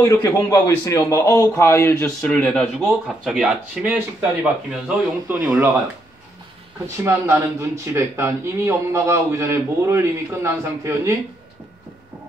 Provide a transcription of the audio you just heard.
이렇게 공부하고 있으니 엄마가 과일 주스를 내다 주고 갑자기 아침에 식단이 바뀌면서 용돈이 올라가요. 그렇지만 나는 눈치 백단. 이미 엄마가 오기 전에 뭐를 이미 끝난 상태였니?